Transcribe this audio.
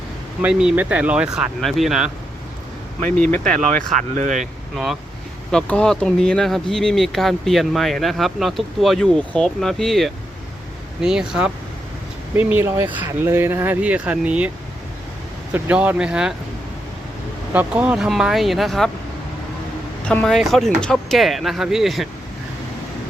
ไม่มีแม้แต่รอยขันนะพี่นะ ไม่มีแม้แต่รอยขันเลยเนาะ แล้วก็ตรงนี้นะครับพี่ไม่มีการเปลี่ยนใหม่นะครับเนาะทุกตัวอยู่ครบนะพี่ นี่ครับ ไม่มีรอยขันเลยนะฮะพี่คันนี้ สุดยอดไหมฮะ แล้วก็ทำไมนะครับ ทำไมเขาถึงชอบแกะนะครับพี่